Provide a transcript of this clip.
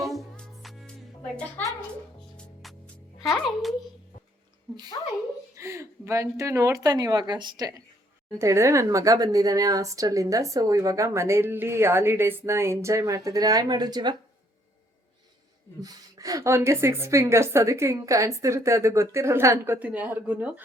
But hi hi hi. ಬಂಟು ನೋಡ್ತಾನೆ ಇವಾಗ ಅಷ್ಟೇ. ಅಂತ ಹೇಳಿದ್ರೆ ನನ್ನ ಮಗ ಬಂದಿದ್ದಾನೆ ಹಾಸ್ಟೆಲಿಂದ. ಸೊ ಇವಾಗ ಮನೆಯಲ್ಲಿ ಹಾಲಿಡೇಸ್ನ ಎಂಜಾಯ್ ಮಾಡ್ತಿದ್ದಾರೆ. ಹಾಯ್ ಮಾಡು ಜೀವ. ಅವನಿಗೆ ಸಿಕ್ಸ್ ಫಿಂಗರ್ಸ್, ಅದಕ್ಕೆ ಹಿಂಗೆ ಕಾಣಿಸ್ತಿರುತ್ತೆ. ಅದು ಗೊತ್ತಿರಲ್ಲ ಅನ್ಕೋತೀನಿ ಯಾರಿಗೂ.